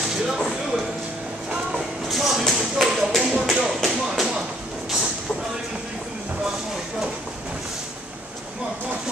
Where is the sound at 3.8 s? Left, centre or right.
Centre.